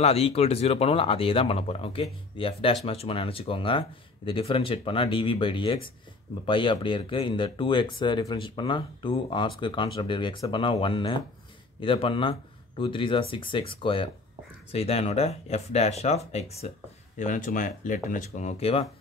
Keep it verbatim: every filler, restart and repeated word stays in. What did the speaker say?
அது equal to zero பண்ணுவோம், அதே தான் பண்ண போகிறேன். ஓகே, இது எஃப் டேஷ் மாதிரி சும்மா நினச்சிக்கோங்க. இது டிஃப்ரென்ஷியேட் பண்ணால் TV by dx. இப்போ பை அப்படியே இருக்குது. இந்த டூ எக்ஸை டிஃப்ரென்ஷியேட் பண்ணால் two R square constant அப்படியே இருக்குது. எக்ஸை பண்ணால் ஒன்று, இதை பண்ணால் two three are six x square. So இதான் என்னோட F dash of X. இது வேணால் சும்மா லெட்டுன்னு வச்சுக்கோங்க. ஓகேவா?